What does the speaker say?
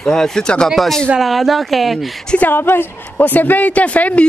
Cynthia Kapash. Ezalaka donc Cynthia Kapash osepeli te, fait.